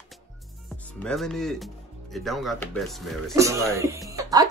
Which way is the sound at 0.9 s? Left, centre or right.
Centre.